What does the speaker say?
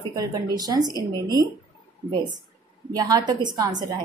Conditions in many ways. यहाँ तक इसका आंसर।